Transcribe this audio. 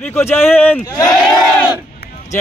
को जय हिंद।